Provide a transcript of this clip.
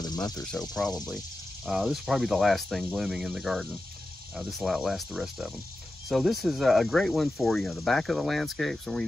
Another month or so, probably. This will probably be the last thing blooming in the garden. This will outlast the rest of them. So this is a great one for, you know, the back of the landscape, somewhere you